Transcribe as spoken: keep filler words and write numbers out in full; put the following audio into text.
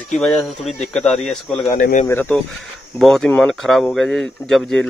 इसकी वजह से थोड़ी दिक्कत आ रही है इसको लगाने में। मेरा तो बहुत ही मन खराब हो गया जी जब ये।